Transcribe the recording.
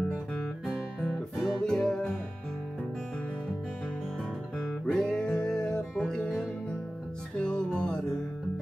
to fill the air, ripple in still water.